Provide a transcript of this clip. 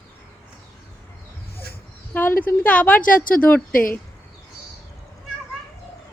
তাহলে তুমি তো আবার যাচ্ছ ধরতে।